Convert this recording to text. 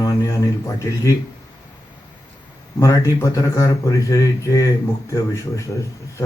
सन्माननीय अनिल पाटीलजी, मराठी पत्रकार परिषदेचे मुख्य विश्वस्त.